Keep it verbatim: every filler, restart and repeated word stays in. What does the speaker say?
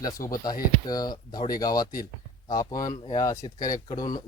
आपल्यासोबत आहेत अ, धावडे गावातील. आपण या शेतकऱ्याकडून.